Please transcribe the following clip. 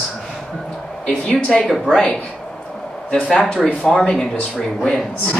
If you take a break, the factory farming industry wins.